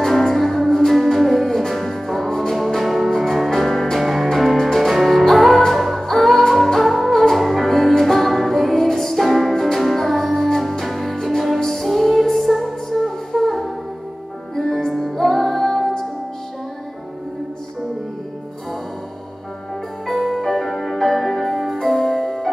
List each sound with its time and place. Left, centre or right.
0.0 s music: centre
20.1 s music: centre